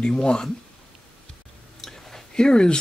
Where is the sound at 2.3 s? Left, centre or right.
Centre.